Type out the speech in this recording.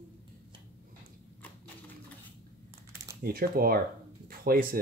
The triple R replaces